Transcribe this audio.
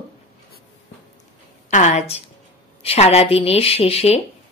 আজ সারাদিনের শেষে।